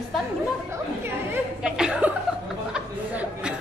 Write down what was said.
Benar. Oke.